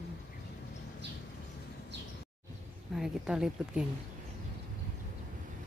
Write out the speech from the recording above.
Mari kita liput, geng.